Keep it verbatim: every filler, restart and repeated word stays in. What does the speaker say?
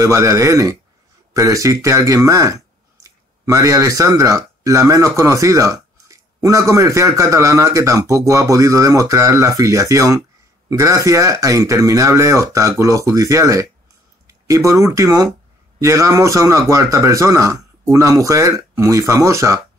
De A D N, pero existe alguien más. María Alexandra, la menos conocida, una comercial catalana que tampoco ha podido demostrar la filiación gracias a interminables obstáculos judiciales. Y por último, llegamos a una cuarta persona, una mujer muy famosa.